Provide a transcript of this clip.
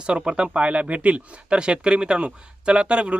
सर्वप्रथम पाहायला भेटतील. तर शेतकरी मित्रांनो, चला तर व्हिडिओ.